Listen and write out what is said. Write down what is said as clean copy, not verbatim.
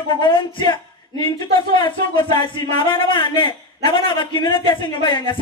Kogonchia, ninchu tosoe ase ogosasima abana bane, nabo nabakinereti ase enyomba ya Nyasae.